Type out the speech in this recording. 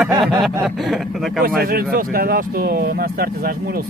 На Костя Жильцов сказал, что на старте зажмурился.